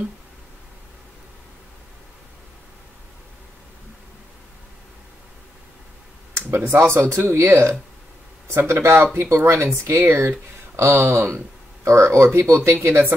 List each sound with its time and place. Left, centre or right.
6.3 s speech: right
7.3 s speech: right
9.8 s speech: right
10.1 s speech: right